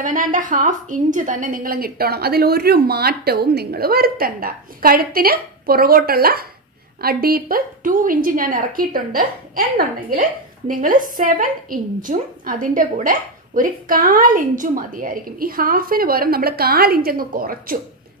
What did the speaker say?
7.5 inch തന്നെ നിങ്ങൾ ഇട്ടോണം. അതിലൊരു മാറ്റവും നിങ്ങൾ വരുത്തണ്ട. കഴുത്തിന് പുറകോട്ടുള്ള ഡീപ്പ് 2 ഇഞ്ച് ഞാൻ ഇറക്കിയിട്ടുണ്ട് എന്നുണ്ടെങ്കിൽ നിങ്ങൾ 7 ഇഞ്ചും അതിന്റെ കൂടെ ഒരു 1/4 ഇഞ്ചും മതിയായിരിക്കും. ഈ ഹാഫിന് പകരം നമ്മൾ 1/4 ഇഞ്ച് അങ്ങ് കുറച്ചു.